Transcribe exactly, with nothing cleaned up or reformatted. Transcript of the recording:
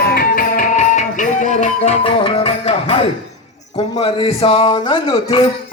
జయ జయ రంగ మోహన రంగ హరి కుమ్మరి సానను.